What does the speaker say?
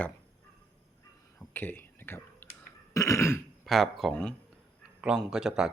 ครับ โอเคนะครับ ภาพของ กล้องก็จะปราก